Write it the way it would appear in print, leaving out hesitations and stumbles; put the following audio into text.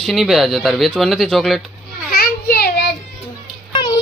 નહીં ભાઈ, આજે તારે વેચવા નથી ચોકલેટ? સાંજે.